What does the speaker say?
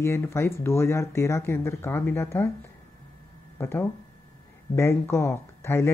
AN5 2013 के अंदर कहाँ मिला था बताओ? Bangkok, Thailand.